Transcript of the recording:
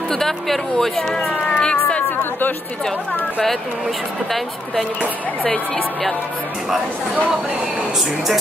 Туда в первую очередь. И, кстати, тут дождь идет, поэтому мы сейчас пытаемся куда-нибудь зайти и спрятаться.